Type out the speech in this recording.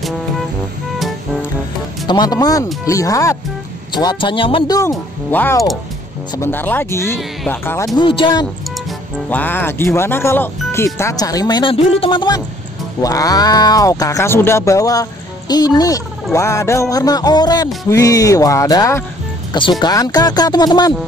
Teman-teman, lihat, cuacanya mendung. Wow, sebentar lagi bakalan hujan. Wah, gimana kalau kita cari mainan dulu teman-teman? Wow, kakak sudah bawa ini wadah warna oranye. Wih, wadah kesukaan kakak teman-teman.